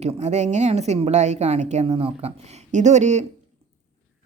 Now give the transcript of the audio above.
അതെങ്ങനെയാണ് സിമ്പിളായി കാണിക്കുകയെന്ന് നോക്കാം. ഇതൊരു